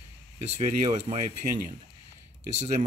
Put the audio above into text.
This video is my opinion. This is a